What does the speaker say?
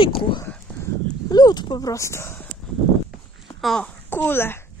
Lód po prostu. O, kule.